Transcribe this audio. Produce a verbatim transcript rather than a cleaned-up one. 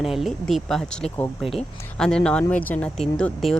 ಮನೆಯಲ್ಲಿ ದೀಪ ಹಚ್ಚಲಿಕ್ಕೆ ಹೋಗಬೇಡಿ. ಅಂದರೆ ನಾನ್ ವೆಜ್ಜನ್ನು ತಿಂದು ದೇವ್ರ.